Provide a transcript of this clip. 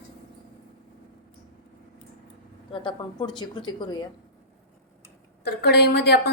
तर आता आपण पुढची कृती करूया. तर कढईमध्ये आपण